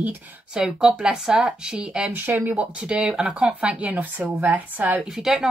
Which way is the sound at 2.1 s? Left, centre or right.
Right.